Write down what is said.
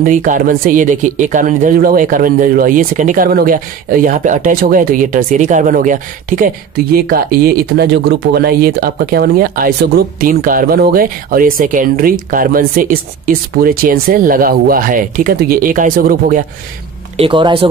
Carbon से ये देखिए एक कार्बन इधर जुड़ा हुआ, एक कार्बन इधर जुड़ा हुआ, ये सेकेंडरी कार्बन हो गया, यहाँ पे अटैच हो गया तो ये टर्शियरी कार्बन हो गया, ठीक है। तो ये इतना जो ग्रुप बना ये तो आपका क्या बन गया, आइसो ग्रुप, 3 कार्बन हो गए और ये सेकेंडरी कार्बन से इस पूरे चेन से लगा हुआ है, ठीक है। तो ये एक आइसो ग्रुप हो गया। एक और आइसो।